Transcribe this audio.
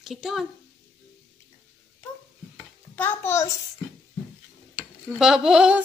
Keep going. Bubbles. Bubbles?